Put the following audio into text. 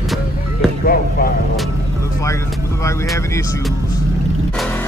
Looks like we're having issues.